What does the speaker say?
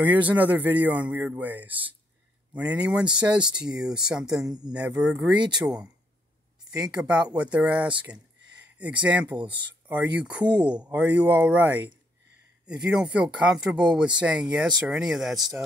Here's another video on weird ways. When anyone says to you something, never agree to them. Think about what they're asking. Examples: are you cool? Are you all right? If you don't feel comfortable with saying yes or any of that stuff,